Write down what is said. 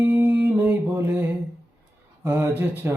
নেই বলে আজ।